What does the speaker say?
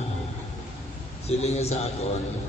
Siling niya sa akon,